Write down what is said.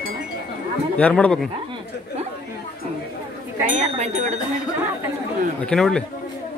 ಯಾರು ಮಾಡ್ಬೇಕು? ಆಕಿನೇ ಹೊಡ್ಲಿ.